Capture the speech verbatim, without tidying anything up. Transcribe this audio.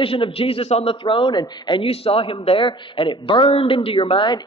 Vision of Jesus on the throne, and, and you saw him there, and it burned into your mind.